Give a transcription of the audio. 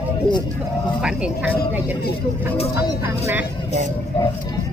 ถูกฝันเห็นช้างทีไรจะถูกทุกครั้งทุกครั้งทุกครั้งนะ จ้ะ